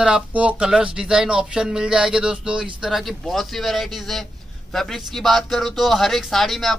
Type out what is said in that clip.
आपको colours design option मिल जाएंगे दोस्तों। इस तरह की बहुत सी वैरायटीज है। फैब्रिक्स की बात करूँ तो हर एक साड़ी में।